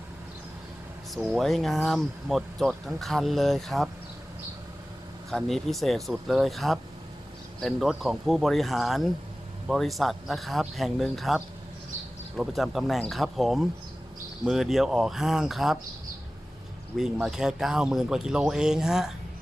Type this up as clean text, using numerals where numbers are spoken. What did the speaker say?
สวยงามหมดจดทั้งคันเลยครับ คันนี้พิเศษสุดเลยครับ เป็นรถของผู้บริหารบริษัทนะครับ แห่งหนึ่งครับ รถประจำตำแหน่งครับผม มือเดียวออกห้างครับ วิ่งมาแค่ 90,000 กว่ากิโลเองฮะ